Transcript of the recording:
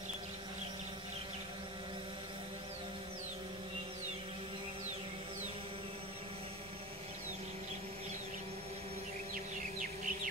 (no speech)